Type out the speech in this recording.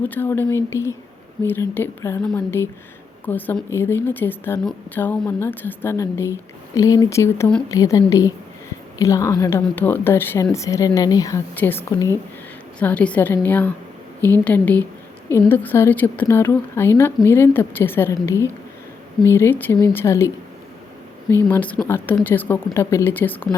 నువ్వు చావడం ఏంటి? మీరంటే ప్రాణం అండి. కోసం ఏదైనా చేస్తాను, చావమన్నా చేస్తానండి. లేని జీవితం లేదండి. ఇలా అనడంతో దర్శన్ శరణ్యని హగ్ చేసుకుని, సారీ శరణ్య. ఏంటండి ఎందుకు సారీ చెప్తున్నారు? అయినా మీరేం తప్పు చేశారండి? మీరే క్షమించాలి. మీ మనసును అర్థం చేసుకోకుండా పెళ్లి చేసుకున్నాను.